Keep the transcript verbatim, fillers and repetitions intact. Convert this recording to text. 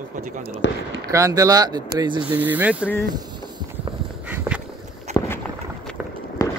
Face candela. Candela de treizeci de milimetri.